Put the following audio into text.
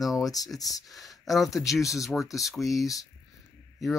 It's I don't know if the juice is worth the squeeze. You